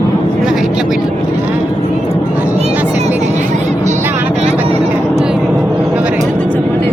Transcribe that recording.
இவ்வளோ ஹைட்டில் போயிட்டு இருக்கீங்களா? நல்லா செல்ஃபி. எல்லாம் வானத்தை தான் பார்த்துட்டு இருக்காங்க. பாருங்க.